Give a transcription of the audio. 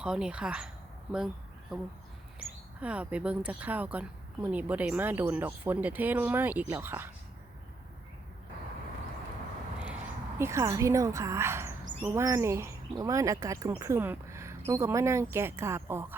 เขานี่ค่ะ เบิ่งเอา พาไปเบิ่งจักคราวก่อนมื้อนี้บ่ได้มาโดนดอกฝนจะเทลงมาอีกแล้วค่ะ นี่ค่ะพี่น้องค่ะเมื่อวานอากาศครึมๆมันก็มานั่งแกะกาบออกค่ะ